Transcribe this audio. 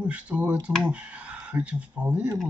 Что этим вполне.